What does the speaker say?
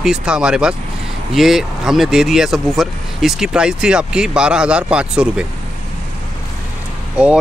Piece था हमारे पास, ये हमने दे दिया है सबवूफर। इसकी प्राइस थी आपकी 12,500 रुपये। और।